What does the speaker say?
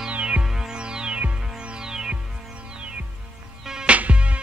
(no speech)